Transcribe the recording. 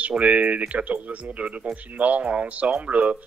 Sur les 14 jours de confinement ensemble.